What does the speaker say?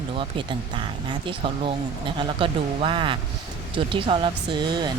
หรือว่าเพจต่างๆนะที่เขาลงนะคะแล้วก็ดูว่า จุดที่เขารับซื้อ